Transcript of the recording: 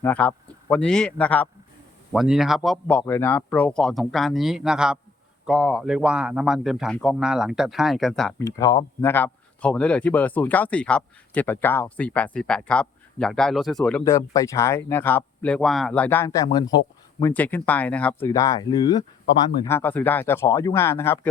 นะครับ วันนี้นะครับก็บอกเลยนะ โปรก่อนสงกรานต์นี้นะครับ ก็เรียกว่าน้ำมันเต็มถังกล้องหน้าหลังจัดให้กันศาสตร์มีพร้อมนะครับ โทรมาได้เลยที่เบอร์ 094 ครับ 789 4848 ครับ อยากได้รถสวยๆเดิมๆไปใช้นะครับ เรียกว่ารายได้ตั้งแต่16,000 17,000ขึ้นไปนะครับ ซื้อได้หรือประมาณ 15,000ก็ซื้อได้ แต่ขออายุงานนะครับ